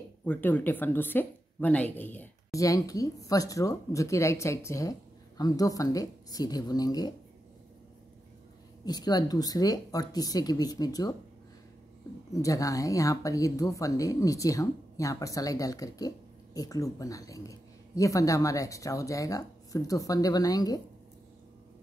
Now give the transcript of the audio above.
उल्टे उल्टे फंदों से बनाई गई है। डिजाइन की फर्स्ट रो जो कि राइट साइड से है, हम दो फंदे सीधे बुनेंगे। इसके बाद दूसरे और तीसरे के बीच में जो जगह है, यहाँ पर ये दो फंदे नीचे हम यहाँ पर सलाई डाल करके एक लूप बना लेंगे। ये फंदा हमारा एक्स्ट्रा हो जाएगा। फिर दो फंदे बनाएंगे।